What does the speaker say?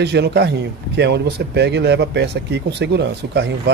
No carrinho, que é onde você pega e leva a peça aqui com segurança. O carrinho vai.